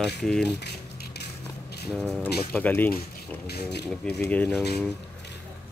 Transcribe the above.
Akin na magpagaling. Nagbibigay ng